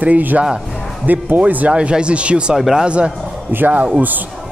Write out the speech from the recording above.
Já depois já existia o Sal e Brasa, já os